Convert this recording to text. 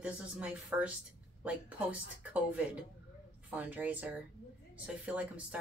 This is my first like post-COVID fundraiser, so I feel like I'm starting.